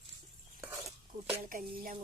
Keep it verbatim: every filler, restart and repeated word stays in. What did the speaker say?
കുട്ടികൾക്കെല്ലാം.